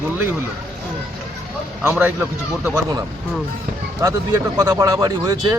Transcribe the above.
বললেই হলো, আমরা এগুলো কিছু করতে পারবো না। তাতে দুই একটা কথা বাড়াবাড়ি হয়েছে।